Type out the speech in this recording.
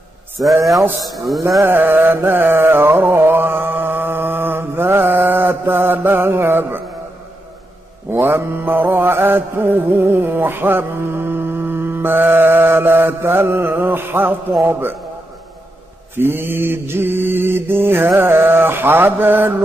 سَيَصْلَىٰ نَارًا ذَاتَ لَهَبٍ. وَامْرَأَتُهُ حَمَّالَةَ الْحَطَبِ. فِي جِيدِهَا حَبْلٌ.